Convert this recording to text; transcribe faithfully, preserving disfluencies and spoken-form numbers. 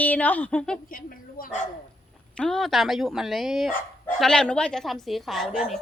เนาะ ผมฉันมันร่วงหมด อ๋อตามอายุมันแล้วตอนแรกหนูว่าจะทำสีขาวด้วยนี่